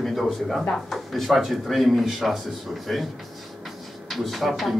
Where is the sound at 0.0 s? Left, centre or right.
Centre.